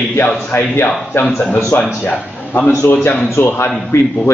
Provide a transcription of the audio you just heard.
掉、拆掉，这样整个算起来，他们说这样做，哈利并不会。